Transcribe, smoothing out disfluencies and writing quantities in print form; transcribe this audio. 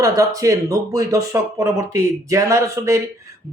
যাচ্ছে 90 দশক পরবর্তী জেনারেশনের।